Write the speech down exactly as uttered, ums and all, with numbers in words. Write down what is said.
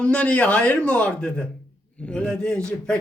Bundan iyi hayır mı var dedi. Öyle deyince pek.